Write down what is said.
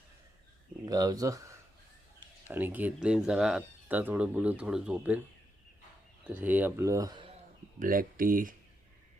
गावचं आणि घेतले जरा आत्ता थोडं बोलू, थोडं झोपेल. तर हे आपलं ब्लॅक टी.